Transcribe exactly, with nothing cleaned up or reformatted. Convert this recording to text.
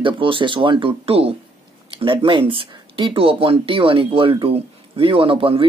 The process one to two, that means T two upon T one equal to V one upon V.